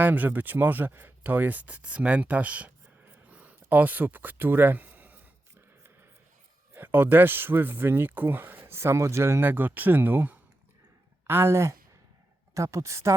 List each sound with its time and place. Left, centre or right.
0.0 s speech: right
3.2 s a sound: right
6.7 s speech: right
8.7 s speech: right
9.4 s speech: right
11.3 s a woman's voice: right